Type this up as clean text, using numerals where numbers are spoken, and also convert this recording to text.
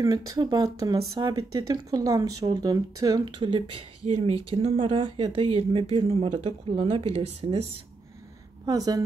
Tığ battıma sabitledim. Kullanmış olduğum tığım tulip 22 numara ya da 21 numarada kullanabilirsiniz. Bazen